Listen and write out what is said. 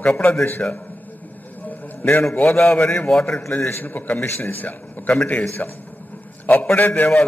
ఒకప్పుడు అధ్యక్ష, నేను గోదావరి వాటర్ యూటిలైజేషన్ ఒక కమిషన్ వేసాను, ఒక కమిటీ వేసాం. అప్పుడే దేవాదాయ.